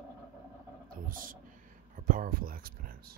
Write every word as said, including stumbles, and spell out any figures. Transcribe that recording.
Those are powerful exponents.